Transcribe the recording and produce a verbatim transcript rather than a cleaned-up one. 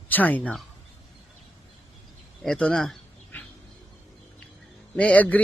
China. Eto na. May agree.